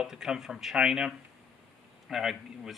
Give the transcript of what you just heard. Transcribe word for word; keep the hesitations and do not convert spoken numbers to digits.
To come from China. Uh, it was.